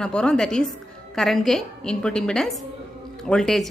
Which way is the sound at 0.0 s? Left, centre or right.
Centre.